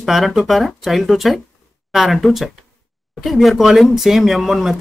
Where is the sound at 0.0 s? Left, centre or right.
Centre.